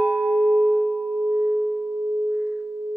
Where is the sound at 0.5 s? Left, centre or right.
Centre.